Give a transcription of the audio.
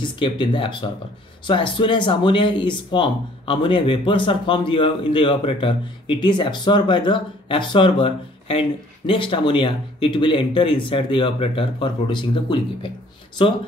Is kept in the absorber. So as soon as ammonia is formed, ammonia vapors are formed in the evaporator, it is absorbed by the absorber, and next ammonia, it will enter inside the evaporator for producing the cooling effect. So